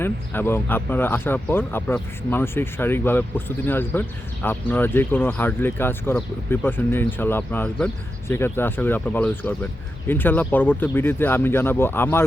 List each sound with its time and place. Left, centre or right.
0.0 s speech: centre